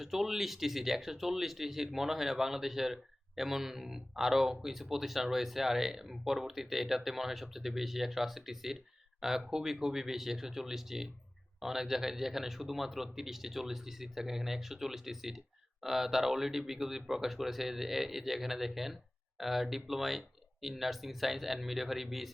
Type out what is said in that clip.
140টি seat, 140টি seat মনে হয় না বাংলাদেশের এমন আরও কিছু প্রতিষ্ঠান রয়েছে। আর পরবর্তীতে এটাতে মনে হয় সবচেয়ে বেশি 180টি সিট, খুবই খুবই বেশি 140টি। অনেক জায়গায় যেখানে শুধুমাত্র 30টি 40টি সিট থাকে, এখানে 140টি সিট। তারা অলরেডি বিজ্ঞপ্তি প্রকাশ করেছে। এই যে এখানে দেখেন, Diploma in Nursing Science and Midwifery BSc।